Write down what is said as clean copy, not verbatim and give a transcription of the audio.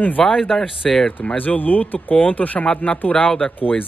Não vai dar certo, mas eu luto contra o chamado natural da coisa.